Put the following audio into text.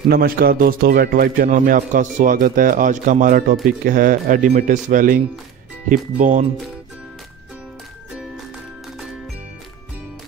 नमस्कार दोस्तों, wait vibe channel में आपका स्वागत है। आज का हमारा टॉपिक है oedematous swelling hip bone.